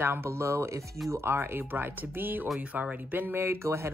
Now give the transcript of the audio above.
Down below, if you are a bride to be or you've already been married, go ahead.